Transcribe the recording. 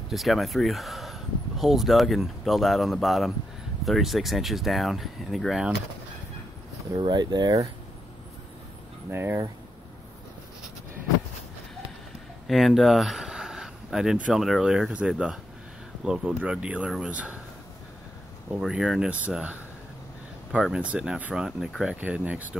Just got my 3 holes dug and built out on the bottom, 36 inches down in the ground. They're right there, and there. And I didn't film it earlier because the local drug dealer was over here in this apartment sitting out front, and the crackhead next door.